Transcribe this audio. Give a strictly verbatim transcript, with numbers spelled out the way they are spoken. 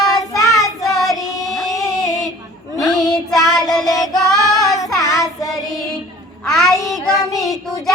सासरी, मी चालले ग सासरी, आई ग मी तुझ्या.